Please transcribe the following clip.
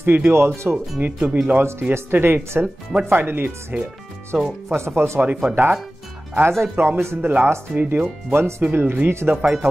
Video also need to be launched yesterday itself, but finally it's here. So first of all, sorry for that. As I promised in the last video, once we will reach the 5,000